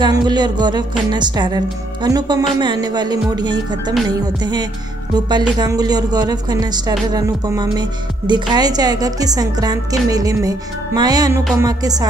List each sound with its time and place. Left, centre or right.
0.0 s music: centre
2.0 s a woman's voice: centre
5.1 s a woman's voice: centre